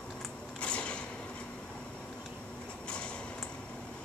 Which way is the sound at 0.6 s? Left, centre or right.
Centre.